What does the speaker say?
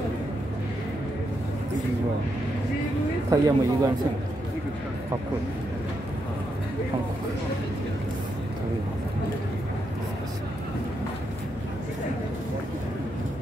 タイヤもいい具合に攻めてかっこいい。韓国。旅は。